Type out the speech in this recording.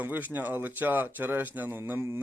Вишня, алича, черешня, ну, не.